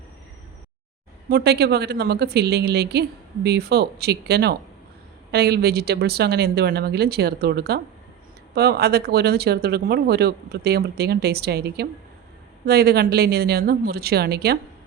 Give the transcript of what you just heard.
മുട്ടയ്ക്ക് പകരം നമുക്ക് ഫില്ലിങ്ങിലേക്ക് ബീഫോ ചിക്കനോ അല്ലെങ്കിൽ വെജിറ്റബിൾസോ അങ്ങനെ എന്ത് വേണമെങ്കിലും ചേർത്ത് കൊടുക്കാം. അപ്പോൾ അതൊക്കെ ഓരോന്ന് ചേർത്ത് കൊടുക്കുമ്പോൾ ഓരോ പ്രത്യേകം പ്രത്യേകം ടേസ്റ്റ് ആയിരിക്കും. അതായത് കണ്ടില്ലേ, ഇനി ഇതിനെ ഒന്ന് മുറിച്ച് കാണിക്കാം.